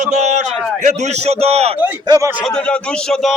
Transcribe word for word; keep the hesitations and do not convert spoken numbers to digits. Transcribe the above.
দশ, এ দুইশো দশ, এবার সদস্য দুইশো দশ।